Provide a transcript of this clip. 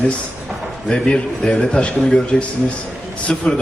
Ve bir devlet aşkını göreceksiniz. Sıfır.